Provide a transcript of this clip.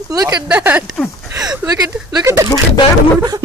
Look at that. Look at that. Look at that.